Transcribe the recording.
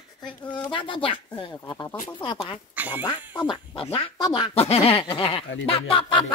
Allez, Damien, allez.